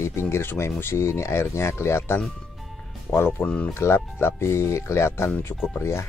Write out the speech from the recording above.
Di pinggir Sungai Musi ini airnya kelihatan, walaupun gelap tapi kelihatan cukup meriah.